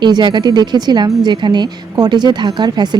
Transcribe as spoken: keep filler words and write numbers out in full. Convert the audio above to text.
এই জায়গাটি দেখেছিলাম যেখানে কটেজে থাকার ফ্যাসিলিটি।